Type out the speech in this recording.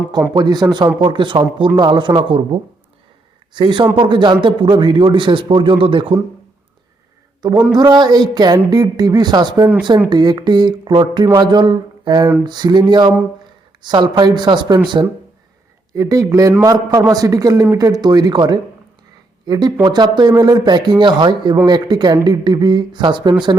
Composition সম্পর্কে সম্পূর্ণ আলোচনা করব। সেই সম্পর্কে জানতে পুরো ভিডিওটি শেষ পর্যন্ত দেখুন। তো বন্ধুরা, এই ক্যান্ডিড টিভি সাসপেনশনটি একটি clotrimazole and selenium sulphide suspension. এটি গ্লেনমার্ক ফার্মাসিউটিক্যাল লিমিটেড তৈরি করে। এটি 75 ml এর প্যাকিংয়ে হয় এবং একটি ক্যান্ডিড টিভি সাসপেনশনের।